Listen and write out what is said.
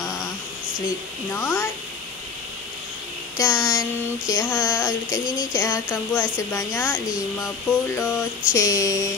Slip knot. Dan Cik Ha dekat sini Cik Ha akan buat sebanyak 50 chain.